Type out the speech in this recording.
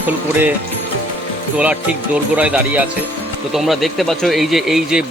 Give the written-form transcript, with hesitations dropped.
দখল করে তোলার ঠিক দোরগোড়ায় দাঁড়িয়ে আছে। তো তোমরা দেখতে পাচ্ছ এই যে।